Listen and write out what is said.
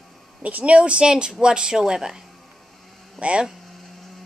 Makes no sense whatsoever. Well,